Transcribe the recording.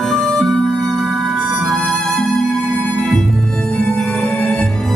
(no speech)